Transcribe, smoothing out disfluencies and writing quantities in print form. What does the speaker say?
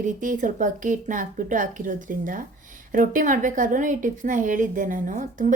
ಈ ರೀತಿ ಸ್ವಲ್ಪ ಅಕ್ಕಿ ಹಿಟ್ಟನ್ನ ಹಾಕ್ಬಿಟ್ಟು ಹಾಕಿರೋದ್ರಿಂದ. ರೊಟ್ಟಿ ಮಾಡಬೇಕಾದ್ರೂ ಈ ಟಿಪ್ಸ್ನ ಹೇಳಿದ್ದೆ ನಾನು. ತುಂಬ.